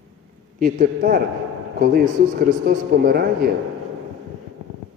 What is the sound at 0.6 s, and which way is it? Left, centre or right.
Speech, right.